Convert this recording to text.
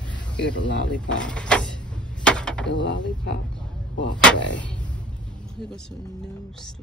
Here are the lollipops. The lollipop walkway. Here goes some new.